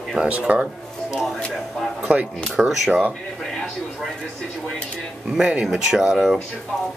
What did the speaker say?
Nice card. Clayton Kershaw. Manny Machado.